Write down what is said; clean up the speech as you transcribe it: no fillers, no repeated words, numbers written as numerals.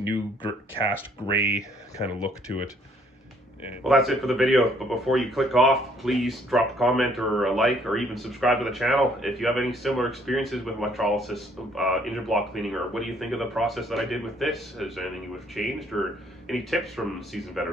New cast gray kind of look to it. Well, that's it for the video, but before you click off, please drop a comment or a like, or even subscribe to the channel if you have any similar experiences with electrolysis, engine block cleaning, or what do you think of the process that I did with this? Is there anything you have changed, or any tips from seasoned veterans?